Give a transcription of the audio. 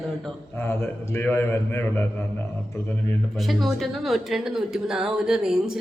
കേട്ടോ. ആ അതെ, റിലീവായി വരുന്നേ ഉള്ളായിരുന്നു അന്ന്. അപ്പോഴത്തേന് വീണ്ടും പനി. പക്ഷെ 101, 102, 103 ആ ഒരു റേഞ്ചിൽ.